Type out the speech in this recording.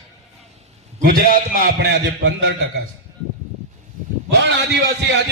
ગુજરાતમાં આપણે આજે 15% છે. પણ આદિવાસી આજે.